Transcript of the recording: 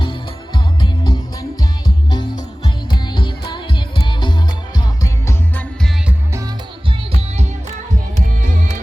ขอเป็นขวัญใจบั้งไฟใหญ่ไฟแสนขอเป็นขวัญใจบั้งไฟใหญ่ไฟแสน